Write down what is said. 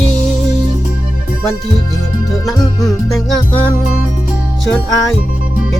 วันที่เธอนั้นแต่งงาน เชิญอายเป็น